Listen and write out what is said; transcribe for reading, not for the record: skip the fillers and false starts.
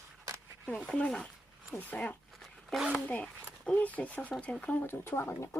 이런 그물망이 있어요. 이런데 꾸밀 수 있어서 제가 그런 거 좀 좋아하거든요.